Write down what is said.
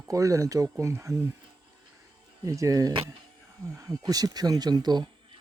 원래는 조금 이게 한 90평 정도.